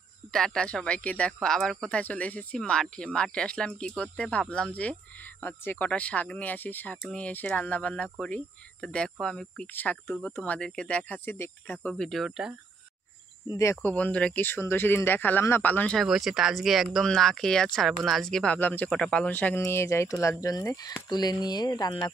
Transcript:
Tata সবাইকে। দেখো আবার কোথায় চলে এসেছি, মাঠে। মাঠে আসলাম কি করতে, ভাবলাম যে হচ্ছে কটা শাক নিয়ে আসি, শাক নিয়ে এসে রান্না বান্না করি। তো দেখো আমি কি শাক তুলবো তোমাদেরকে দেখাচ্ছি, দেখতে থাকো ভিডিওটা। দেখো বন্ধুরা কি সুন্দর, সেদিন দেখালাম না পালং শাক হয়েছে, তা আজকে একদম না খেয়ে আর ছাড়বো না। আজকে ভাবলাম যে কটা পালং শাক নিয়ে যাই তোলার জন্যে, তুলে নিয়ে রান্না।